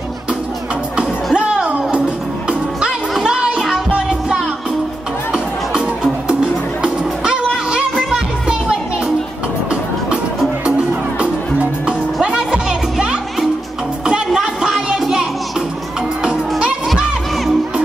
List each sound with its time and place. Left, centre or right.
0.9 s music: centre
11.8 s music: centre
14.0 s music: centre